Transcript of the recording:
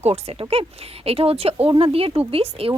কোটসেট। ওকে, এটা হচ্ছে ওড়না দিয়ে টু পিস। এই।